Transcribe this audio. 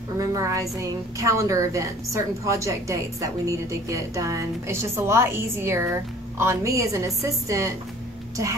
Memorizing calendar events, certain project dates that we needed to get done. It's just a lot easier on me as an assistant to